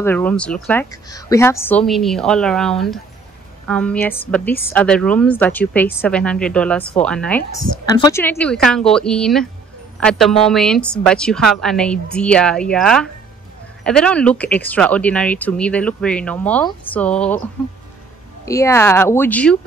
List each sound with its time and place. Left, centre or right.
0.0 s speech: centre